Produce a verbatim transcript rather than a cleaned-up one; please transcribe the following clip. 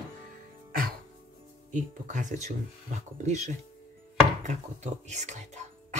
Evo, i pokazat ću vam ovako bliže kako to izgleda.